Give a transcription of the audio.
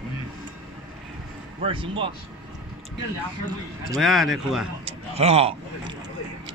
味儿行不？怎么样啊？这口感？很好。